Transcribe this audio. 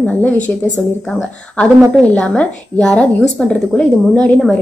நல்ல விஷயத்த சொல்லியிருக்காங்க. அது மட்டும் இல்லாமல் யாராவது யூஸ் பண்ணுறதுக்குள்ளே இது முன்னாடி நம்ம